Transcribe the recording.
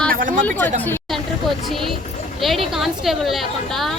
స్కూల్కి వచ్చి, సెంటర్కి వచ్చి లేడీ కానిస్టేబుల్ లేకుండా.